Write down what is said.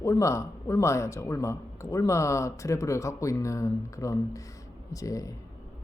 올마야죠. 올마. 그 올마 트래블을 갖고 있는 그런 이제.